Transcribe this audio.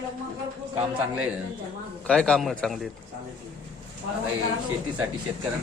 काम चांगलं आहे त्यांचं. काय काम चांगले आहेत? आता हे शेतीसाठी शेतकऱ्यांसाठी.